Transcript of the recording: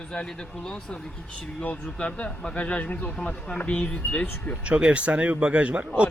Özelliği de kullanırsanız iki kişilik yolculuklarda bagaj hacminiz otomatikman 1100 litreye çıkıyor. Çok efsane bir bagaj var.